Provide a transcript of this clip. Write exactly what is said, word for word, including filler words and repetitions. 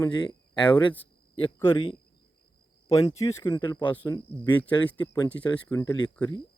म्हणजे ॲव्हरेज एकरी पंचवीस क्विंटलपासून बेचाळीस ते पंचेचाळीस क्विंटल एकरी.